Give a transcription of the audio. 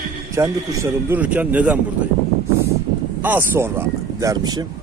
Kendi kuşlarım dururken neden buradayım? Az sonra dermişim.